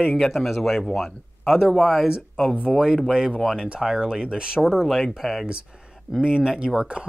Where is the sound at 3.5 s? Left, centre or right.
Right.